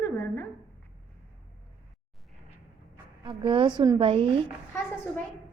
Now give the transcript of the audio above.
बरोबर ना? अगं सुनबाई. हा सासूबाई.